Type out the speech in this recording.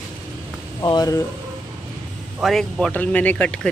और एक बॉटल मैंने कट करी।